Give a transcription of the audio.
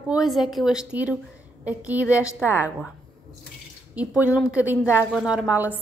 Depois é que eu as tiro aqui desta água e ponho um bocadinho de água normal.